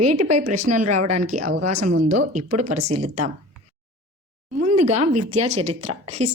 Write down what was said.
వేటిపై ప్రశ్నలు రావడానికి అవకాశం ఉందో ఇప్పుడు పరిశీలిద్దాం. ముందుగా విద్యా చరిత్ర.